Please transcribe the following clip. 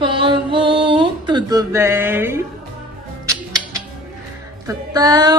Povo, tudo bem? Tô tão